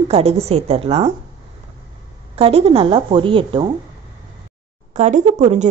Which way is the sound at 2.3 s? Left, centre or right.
Right.